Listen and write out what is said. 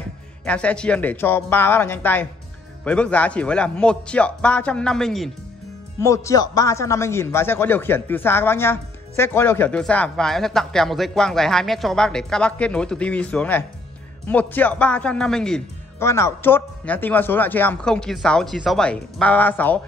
Em sẽ chia để cho ba bác là nhanh tay. Với mức giá chỉ với là 1.350.000. 1.350.000 và sẽ có điều khiển từ xa các bác nhá. Sẽ có điều khiển từ xa và em sẽ tặng kèm một dây quang dài 2 m cho bác để các bác kết nối từ tivi xuống này. 1.350.000. Các bác nào chốt nhắn tin qua số điện thoại cho em 096 967 336.